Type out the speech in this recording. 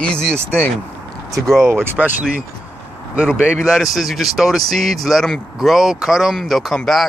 Easiest thing to grow, especially little baby lettuces. You just throw the seeds, let them grow, cut them, they'll come back.